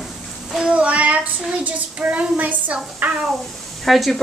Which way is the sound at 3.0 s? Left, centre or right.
Right.